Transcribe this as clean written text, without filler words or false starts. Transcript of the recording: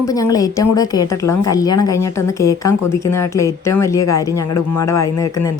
മുമ്പ് ഞങ്ങൾ ഏറ്റവും കൂടുതൽ കേട്ടിട്ടുള്ളതും കല്യാണം കഴിഞ്ഞിട്ടൊന്ന് കേൾക്കാൻ കൊതിക്കുന്നതായിട്ടുള്ള ഏറ്റവും വലിയ കാര്യം ഞങ്ങളുടെ ഉമ്മയുടെ വായിന്ന് കേൾക്കുന്നത്.